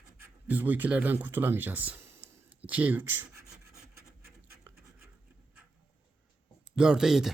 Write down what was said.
Biz bu ikilerden kurtulamayacağız. 2'ye 3. 4'e 7.